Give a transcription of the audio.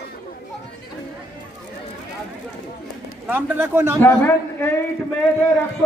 নামটা দেখো, নাম। 7-8 মেয়েদের 100।